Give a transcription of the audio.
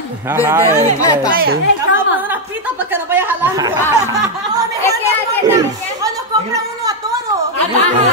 Ajá, de bicicleta. Sí. Vamos a poner unas pitas para que nos vaya jalando. O nos compran uno a todos.